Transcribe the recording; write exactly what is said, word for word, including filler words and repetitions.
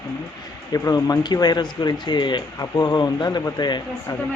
ఇప్పుడు monkey virus గురించి అపోహ ఉందా లేకపోతే? ప్రస్తుతం.